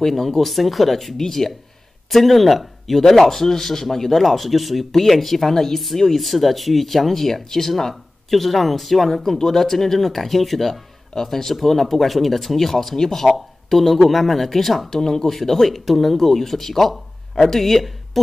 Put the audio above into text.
会能够深刻的去理解。真正的有的老师是什么？有的老师就属于不厌其烦的一次又一次的去讲解，其实呢，就是让希望能更多的真真正正感兴趣的粉丝朋友呢，不管说你的成绩好成绩不好，都能够慢慢的跟上，都能够学得会，都能够有所提高。而对于不